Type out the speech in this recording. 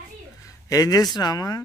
ఏం చేస్తున్నావమ్మా?